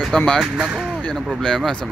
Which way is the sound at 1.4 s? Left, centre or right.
Centre.